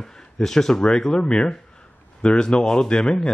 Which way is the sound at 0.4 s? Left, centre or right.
Centre.